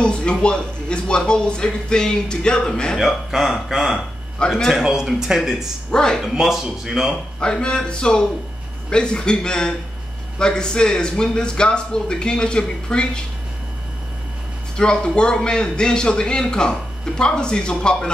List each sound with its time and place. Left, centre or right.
0.0 s a man's voice: centre
3.0 s a man's voice: centre
5.9 s speech: centre
6.2 s a man's voice: centre
7.3 s a man's voice: centre
14.8 s a man's voice: centre